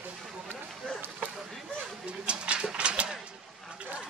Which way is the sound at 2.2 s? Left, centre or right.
Right.